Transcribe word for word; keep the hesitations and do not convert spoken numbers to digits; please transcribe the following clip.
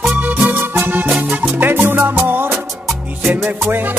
Tenía un amor y se me fue.